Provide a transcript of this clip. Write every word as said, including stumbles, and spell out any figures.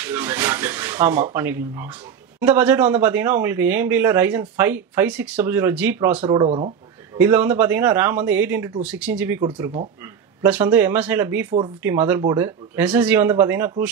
நம்ம என்ன அப்டேட் பண்ணலாம் ஆமாம் பண்ணிக்கலாம். இந்த பட்ஜெட் வந்து பார்த்தீங்கன்னா உங்களுக்கு ஏஎம்டியில் Ryzen five five six double zero G ப்ராசரோட வரும். இதில் வந்து பார்த்தீங்கன்னா ரேம் வந்து eight into two sixteen G B கொடுத்துருக்கோம். ப்ளஸ் வந்து எம்எஸ்ஐயில் B four fifty mother board, S S D வந்து பார்த்தீங்கன்னா.